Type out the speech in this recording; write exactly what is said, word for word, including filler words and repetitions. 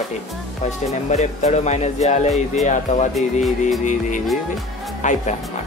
First number చెప్తాడు, minus చేయాలి ఇది, ఆ తర్వాత ఇది ఇది ఇది ఇది ఇది ఇది అయిపోయాయి అన్నమాట.